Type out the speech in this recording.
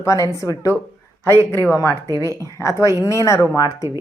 ನೆನೆಸ್ಬಿಟ್ಟು ಹಯಗ್ರೀವ ಮಾಡ್ತೀವಿ ಅಥವಾ ಇನ್ನೇನಾದ್ರು ಮಾಡ್ತೀವಿ.